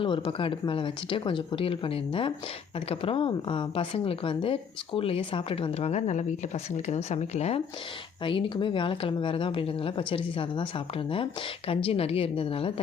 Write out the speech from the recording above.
ஒரு பக்கம் அடுப்பு மேலே வச்சுட்டு கொஞ்சம் பொரியல் பண்ணியிருந்தேன். அதுக்கப்புறம் பசங்களுக்கு வந்து ஸ்கூல்லையே சாப்பிட்டுட்டு வந்துடுவாங்க. அதனால் வீட்டில் பசங்களுக்கு எதுவும் சமைக்கல. இன்றைக்குமே வியாழக்கிழமை விரதம் அப்படின்றதுனால பச்சரிசி சாதம் தான் சாப்பிட்ருந்தேன். கஞ்சி நிறைய இருந்ததுனால.